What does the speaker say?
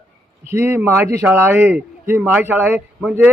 ही माझी शाळा आहे, ही माझी शाळा आहे म्हणजे.